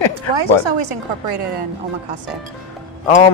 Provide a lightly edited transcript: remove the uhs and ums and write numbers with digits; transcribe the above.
Why is this always incorporated in omakase?